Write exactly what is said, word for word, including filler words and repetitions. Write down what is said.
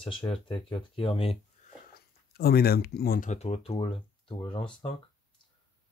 Érték jött ki, ami, ami nem mondható túl, túl rossznak.